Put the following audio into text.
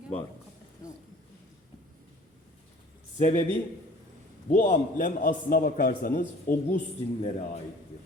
Var. Sebebi bu amblem aslına bakarsanız Augustinlere aittir.